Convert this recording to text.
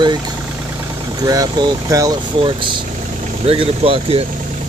Brake, grapple, pallet forks, regular bucket.